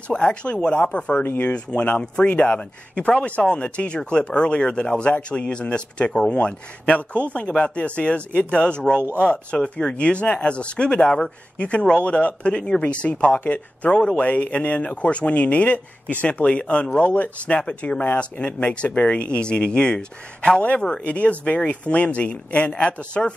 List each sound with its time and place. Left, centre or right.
0.1 s speech: centre
1.2 s speech: left
1.5 s speech: left
21.0 s speech: left